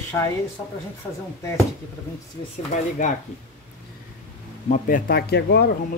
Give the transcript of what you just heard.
Deixar ele só pra gente fazer um teste aqui, pra gente ver se ele vai ligar aqui. Vamos apertar aqui agora, vamos.